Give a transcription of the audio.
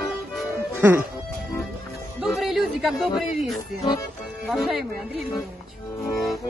Добрые люди, как добрые вести. Уважаемый Андрей Евгеньевич.